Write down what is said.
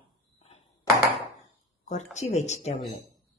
കുറച്ച് വെജിറ്റബിൾ.